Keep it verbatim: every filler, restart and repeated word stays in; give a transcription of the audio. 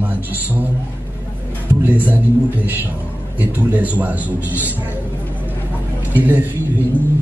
Du sol, tous les animaux des champs et tous les oiseaux du ciel. Il les fit venir.